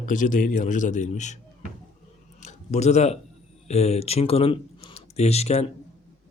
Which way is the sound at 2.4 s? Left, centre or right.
Left.